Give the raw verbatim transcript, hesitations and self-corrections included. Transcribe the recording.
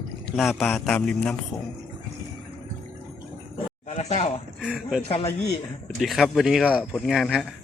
ล่าปลาตามริมน้ำโขง ปลาละเศร้าอ่ะ คารายี่ สวัสดีครับวันนี้ก็ผลงานฮะ